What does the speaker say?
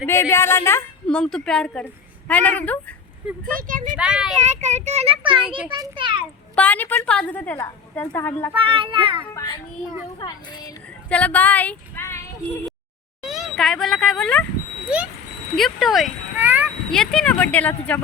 Baby आला ना, मग तू प्यार कर, हाय ना रुद्दू? ठीक आहे, मी पण प्यार करतो ना, पाणी पण प्यार. पाणी पण पाज ग त्याला, त्याला तहान लागते. पाणी घेऊ घालेल. चला, बाय. काय बोलला, काय बोलला? गिफ्ट होय? येते ना बड्डेला तुझ्या.